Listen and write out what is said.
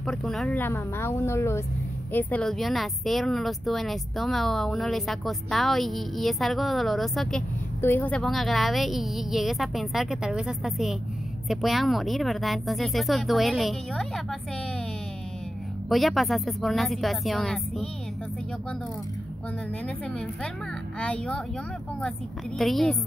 Porque uno, la mamá, uno los vio nacer, uno los tuvo en el estómago, a uno les ha costado y es algo doloroso que tu hijo se ponga grave y llegues a pensar que tal vez hasta se puedan morir, ¿verdad? Entonces sí, eso duele. Que yo ya pasé. Vos ya pasaste por una situación así. Entonces yo cuando el nene se me enferma, yo me pongo así triste.